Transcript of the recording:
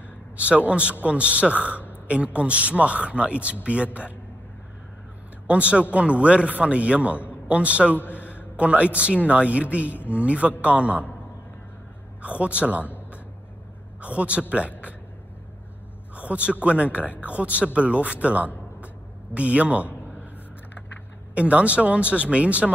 Sou ons kon sug en kon smag na iets beter. Ons sou kon hoor van 'n hemel. Ons sou kon uitsien na hierdie nuwe Kanaan. God se land, God se plek, God se koninkryk, God se belofteland, die hemel. En dan sou ons as mense